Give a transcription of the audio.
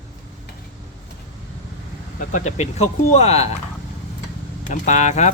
แล้วก็จะเป็นข้าวคั่ว น้ำปลาครับ